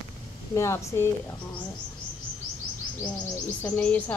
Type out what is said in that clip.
मैं आपसे इस समय ये।